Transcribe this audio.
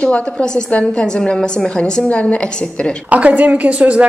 Təşkilatı proseslərinin tənzimlənməsi mexanizmlərini əks etdirir. Akademikin sözlərinə